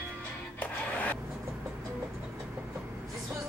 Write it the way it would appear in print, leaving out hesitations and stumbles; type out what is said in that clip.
This was